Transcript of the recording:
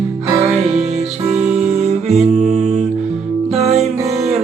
ให้ชีวิต ได้มี